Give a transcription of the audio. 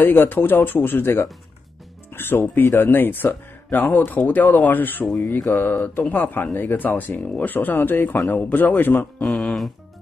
一个偷胶处是这个手臂的内侧，然后头雕的话是属于一个动画版的一个造型。我手上的这一款呢，我不知道为什么。